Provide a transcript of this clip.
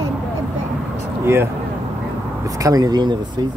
Yeah, it's coming to the end of the season.